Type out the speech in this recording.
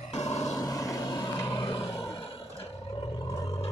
(no speech)